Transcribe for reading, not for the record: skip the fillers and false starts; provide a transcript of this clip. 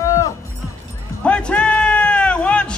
화이팅!